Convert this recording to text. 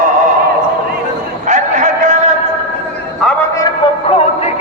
আমাদের পক্ষ থেকে।